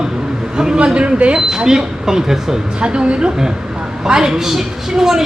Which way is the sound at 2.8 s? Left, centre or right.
Right.